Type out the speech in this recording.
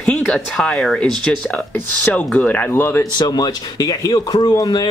Pink attire is just it's so good. I love it so much. You got Heel Crew on there.